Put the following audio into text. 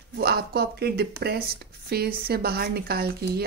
वो आपको आपके डिप्रेस्ड फेज से बाहर निकाल के ये।